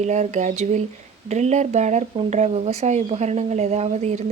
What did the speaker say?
Cage wheel, driller, baler போன்ற விவசாய உபகரணங்கள் ஏதாவது.